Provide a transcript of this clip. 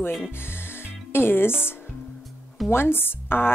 Doing is once I